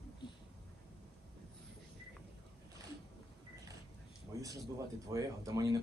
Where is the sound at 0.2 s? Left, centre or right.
Centre.